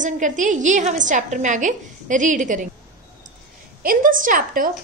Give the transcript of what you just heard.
करती है, ये हम इस चैप्टर में आगे रीड करेंगे। In this chapter,